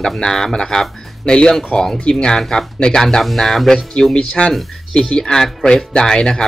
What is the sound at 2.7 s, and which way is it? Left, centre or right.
Speech, left.